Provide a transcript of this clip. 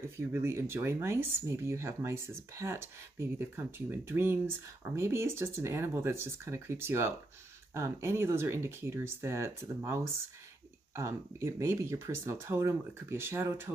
If you really enjoy mice, maybe you have mice as a pet, maybe they've come to you in dreams, or maybe it's just an animal that's just kind of creeps you out. Any of those are indicators that the mouse, it may be your personal totem, it could be a shadow totem.